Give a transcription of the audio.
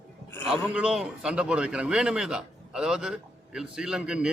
அவங்களும் சண்டை போட வைக்கிறாங்க வேணுமே தான். அதாவது ஸ்ரீலங்கன்.